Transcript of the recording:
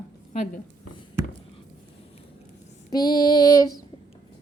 Hadi. Bir.